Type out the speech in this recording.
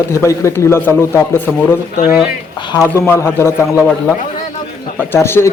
हे बा, इकडे एक लिलाव चालू होता आपल्या समोरच. तर हा जो माल हा जरा चांगला वाटला. 400.